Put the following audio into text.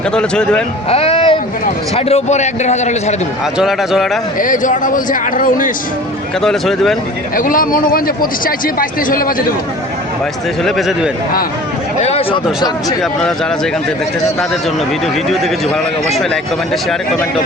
কত হলে ছেড়ে দেবেন? এই 60-এর উপর 1-1.5 হাজার হলে ছাড়ে দেবো। আর জোড়াটা? এই জোড়াটা বলছে 18-19। কত হলে ছেড়ে দেবেন? এগুলা মনে করেন যে 25 চাইছি, 22-23 হলে বাঁচে দেবো। 22-23 হলে বেঁচে দেবেন। হ্যাঁ। প্রিয় দর্শক, যদি আপনারা যারা যেখান থেকে দেখতেছেন তাদের জন্য ভিডিও দেখে যদি ভালো লাগে অবশ্যই লাইক, কমেন্টে, শেয়ারে, কমেন্ট।